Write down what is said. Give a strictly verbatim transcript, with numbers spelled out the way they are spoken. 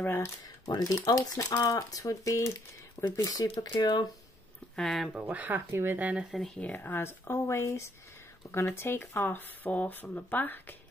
One of the alternate arts would be would be super cool. Um, but we're happy with anything here as always. We're going to take our four from the back.